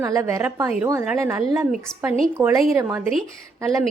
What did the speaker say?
நல்லா வெறப்பாயிரும். அதனால் நல்லா மிக்ஸ் பண்ணி குழையிற மாதிரி நல்லா.